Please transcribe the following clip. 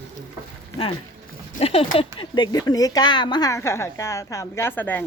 อ่ะ เด็กเดี๋ยวนี้กล้ามากค่ะ กล้าทำกล้าแสดง